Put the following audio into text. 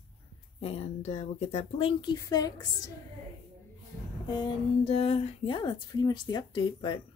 And we'll get that blankie fixed. And yeah, that's pretty much the update, but